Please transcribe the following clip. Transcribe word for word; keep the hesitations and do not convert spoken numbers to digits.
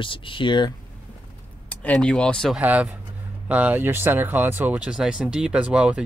Here, and you also have uh, your center console, which is nice and deep as well, with a